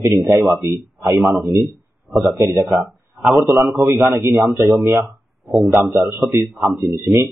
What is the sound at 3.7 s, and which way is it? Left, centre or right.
Speech, right.